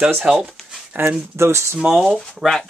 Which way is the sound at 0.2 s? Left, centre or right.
Centre.